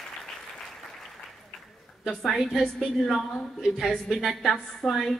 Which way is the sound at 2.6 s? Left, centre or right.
Centre.